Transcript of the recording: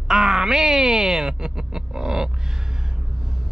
Amen.